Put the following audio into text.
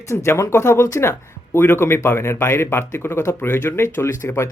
যেমন কথা বলছি না ওই রকমই পাবেন, এর বাইরে বাড়তি কোনো কথা প্রয়োজন নেই। 40 থেকে 45।